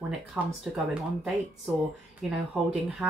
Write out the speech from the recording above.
When it comes to going on dates or, you know, holding hands.